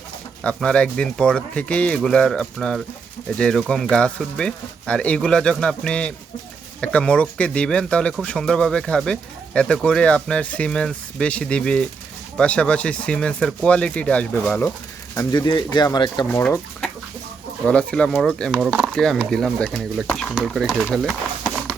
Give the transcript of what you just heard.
আপনার একদিন পর থেকেই এগুলার আপনার যে এরকম গাছ উঠবে। আর এগুলা যখন আপনি একটা মোরগকে দিবেন তাহলে খুব সুন্দরভাবে খাবে। এতে করে আপনার সিমেন্স বেশি দিবে, পাশাপাশি সিমেন্সের কোয়ালিটিটা আসবে ভালো। আমি যদি যে আমার একটা মোরগ, গলাশিলা মোরগ, এই মোরগকে আমি দিলাম, দেখেন এগুলো কি সুন্দর করে খেয়ে ফেলে।